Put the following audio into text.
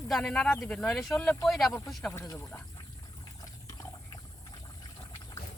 দানে নাড়া দিবেন, নইলে সরলে পইরা আবার ফুসকা পড়ে যাবো গা।